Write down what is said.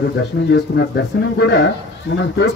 దర్శనం చేసుకున్నారు. దర్శనం కూడా మమ్మల్ని.